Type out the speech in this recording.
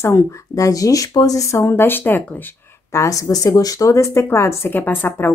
Da disposição das teclas, tá? Se você gostou desse teclado, você quer passar para